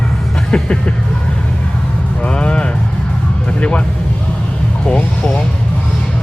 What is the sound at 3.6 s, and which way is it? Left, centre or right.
Music, left.